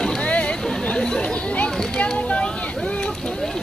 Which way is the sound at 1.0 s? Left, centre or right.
Centre.